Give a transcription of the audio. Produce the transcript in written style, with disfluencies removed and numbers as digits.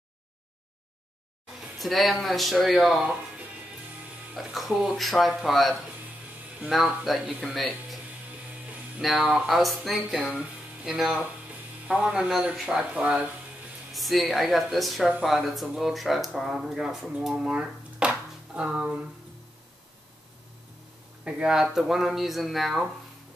Today I'm going to show y'all a cool tripod mount that you can make. Now, I was thinking, you know, I want another tripod. See, I got this tripod. It's a little tripod I got from Walmart. I got the one I'm using now.